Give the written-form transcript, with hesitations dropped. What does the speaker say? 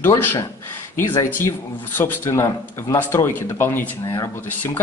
Дольше и зайти, собственно, в настройки дополнительной работы с сим-картой.